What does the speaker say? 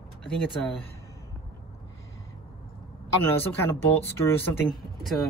I think it's a, I don't know, some kind of bolt screw, something to